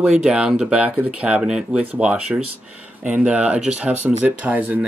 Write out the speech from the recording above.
Way down the back of the cabinet with washers, and I just have some zip ties in